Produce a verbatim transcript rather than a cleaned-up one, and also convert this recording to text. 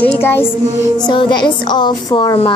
You guys, so that is all for my.